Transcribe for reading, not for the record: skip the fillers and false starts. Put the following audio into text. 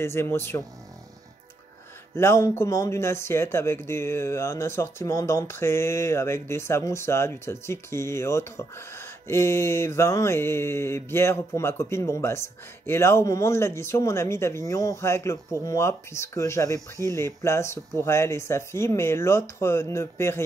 Des émotions. Là, on commande une assiette avec un assortiment d'entrées, avec des samoussas, du tzatziki et autres, et vin et bière pour ma copine Bombasse. Et là, au moment de l'addition, mon ami d'Avignon règle pour moi, puisque j'avais pris les places pour elle et sa fille, mais l'autre ne paie rien.